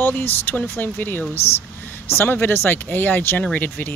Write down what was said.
All these twin flame videos. Some of it is like AI generated videos.